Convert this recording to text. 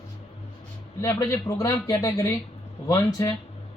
એટલે આપણે જે પ્રોગ્રામ કેટેગરી 1 છે.